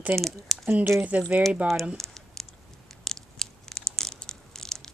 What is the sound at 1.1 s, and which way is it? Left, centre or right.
Speech, right.